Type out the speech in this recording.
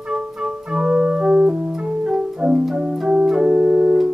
(no speech)